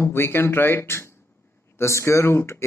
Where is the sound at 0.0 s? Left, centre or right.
Left.